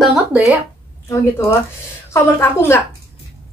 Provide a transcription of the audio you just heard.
Banget deh. Oh gitu. Kalau menurut aku nggak.